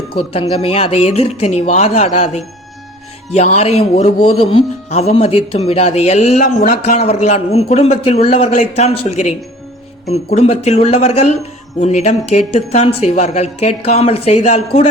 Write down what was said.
தங்கமே, அதை எதிர்த்து நீ வாதாடாதே. யாரையும் ஒருபோதும் அவமதித்தும் விடாதே. எல்லாம் உனக்கானவர்களான். உன் குடும்பத்தில் உள்ளவர்களைத்தான் சொல்கிறேன். உன் குடும்பத்தில் உள்ளவர்கள் உன்னிடம் கேட்டுத்தான் செய்வார்கள். கேட்காமல் செய்தால் கூட